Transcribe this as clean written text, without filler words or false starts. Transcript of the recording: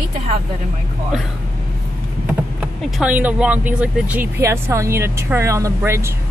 Hate to have that in my car. Like telling you the wrong things, like the GPS telling you to turn on the bridge.